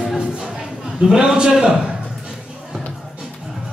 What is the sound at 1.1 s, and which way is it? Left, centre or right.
Speech, centre.